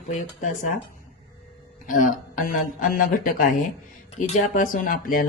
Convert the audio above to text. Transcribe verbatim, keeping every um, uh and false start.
उपयुक्त असा अन्न अन्न घटक आहे की ज्यापासून आपल्याला.